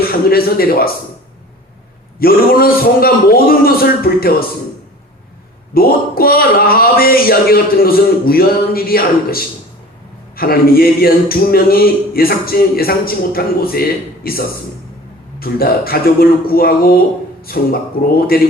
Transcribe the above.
하늘에서 내려왔습니다. 여리고는 성과 모든 것을 불태웠습니다. 롯과 라합의 이야기 같은 것은 우연한 일이 아닐 것입니다. 하나님이 예비한 두 명이 예상치 못한 곳에 있었습니다. 둘 다 가족을 구하고 성 밖으로 데리고